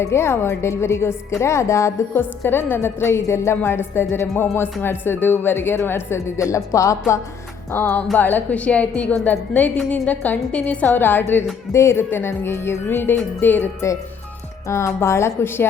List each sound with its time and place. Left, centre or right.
0.0 s a woman's voice: left
2.1 s a woman's voice: left
7.7 s a woman's voice: left
10.9 s a woman's voice: left
14.7 s a woman's voice: left